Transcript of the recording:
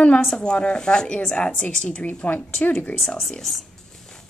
Mass of water, that is at 63.2 degrees Celsius.